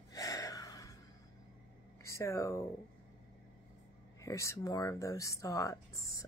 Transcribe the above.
So here's some more of those thoughts.